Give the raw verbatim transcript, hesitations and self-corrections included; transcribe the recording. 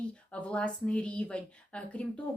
Власний рівень. Крім того,